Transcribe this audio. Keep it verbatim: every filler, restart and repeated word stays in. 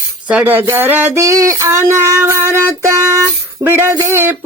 ಸಡಗರದಿ ಅನವರತ ಬಿಡದೆ.